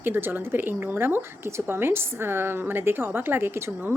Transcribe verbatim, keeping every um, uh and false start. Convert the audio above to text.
কিন্তু জলনদীপের এই নোংরামো কিছু কমেন্টস মানে দেখে অবাক লাগে, কিছু নোংরা।